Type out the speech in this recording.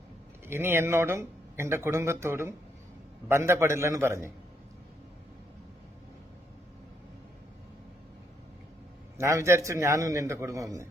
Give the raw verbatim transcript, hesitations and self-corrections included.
ഇനി എന്നോടും എന്റെ കുടുംബത്തോടും ബന്ധപ്പെടില്ലെന്ന് പറഞ്ഞു. ഞാൻ വിചാരിച്ചു ഞാനും നിന്റെ കുടുംബം.